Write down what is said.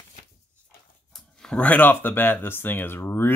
Right off the bat, this thing is